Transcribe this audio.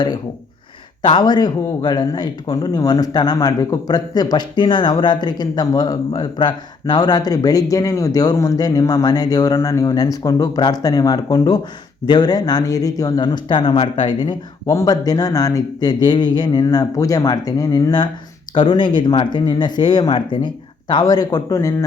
ಹೂ, ತಾವರೆ ಹೂವುಗಳನ್ನು ಇಟ್ಕೊಂಡು ನೀವು ಅನುಷ್ಠಾನ ಮಾಡಬೇಕು. ಫಸ್ಟಿನ ನವರಾತ್ರಿಗಿಂತ ನವರಾತ್ರಿ ಬೆಳಿಗ್ಗೆನೇ ನೀವು ದೇವ್ರ ಮುಂದೆ ನಿಮ್ಮ ಮನೆ ದೇವರನ್ನು ನೀವು ನೆನೆಸ್ಕೊಂಡು ಪ್ರಾರ್ಥನೆ ಮಾಡಿಕೊಂಡು, ದೇವರೇ ನಾನು ಈ ರೀತಿ ಒಂದು ಅನುಷ್ಠಾನ ಮಾಡ್ತಾಯಿದ್ದೀನಿ, 9 ದಿನ ನಾನು ದೇವಿಗೆ ನಿನ್ನ ಪೂಜೆ ಮಾಡ್ತೀನಿ, ನಿನ್ನ ಕರುಣೆಗೆ ಇದು ಮಾಡ್ತೀನಿ, ನಿನ್ನ ಸೇವೆ ಮಾಡ್ತೀನಿ, ತಾವರೆ ಕೊಟ್ಟು ನಿನ್ನ.